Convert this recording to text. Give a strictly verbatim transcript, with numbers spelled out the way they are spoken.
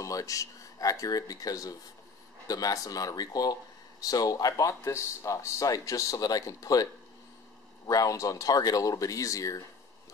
Much accurate because of the massive amount of recoil. So I bought this uh, sight just so that I can put rounds on target a little bit easier.